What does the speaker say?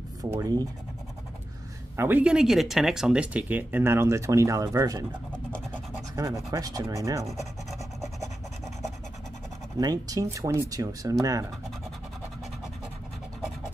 40. Are we going to get a 10x on this ticket and not on the $20 version? It's kind of a question right now. 1922, so nada.